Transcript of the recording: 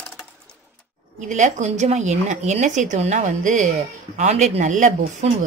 இதில் கொஞ்சமாக எண்ணெய் சேர்த்தோன்னா வந்து ஆம்லேட் நல்லா பொஃப்புன்னு.